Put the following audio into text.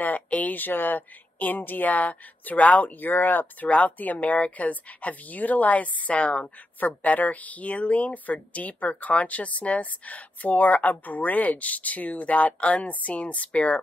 Asia, India, throughout Europe, throughout the Americas, have utilized sound for better healing, for deeper consciousness, for a bridge to that unseen spirit.